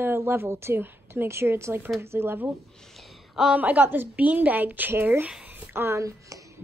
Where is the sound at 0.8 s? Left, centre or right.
Right.